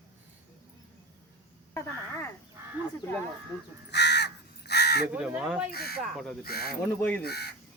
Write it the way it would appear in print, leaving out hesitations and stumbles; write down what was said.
ஒன்று போயிது.